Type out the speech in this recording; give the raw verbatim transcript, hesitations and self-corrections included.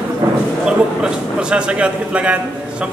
प्रमुख प्रशासकीय अधिकृत लगायत।